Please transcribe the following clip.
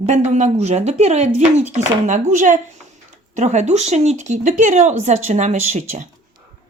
Będą na górze. Dopiero jak dwie nitki są na górze, trochę dłuższe nitki, dopiero zaczynamy szycie.